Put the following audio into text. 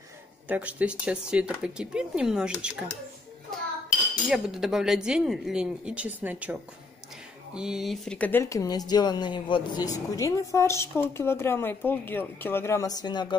Так что сейчас все это покипит немножечко. Я буду добавлять зелень и чесночок. И фрикадельки у меня сделаны вот здесь куриный фарш полкилограмма и полкилограмма свиного.